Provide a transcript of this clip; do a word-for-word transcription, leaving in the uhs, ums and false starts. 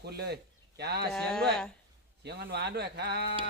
คุณเลยจ้าเสียงด้วย เสียงหวานๆด้วยครับ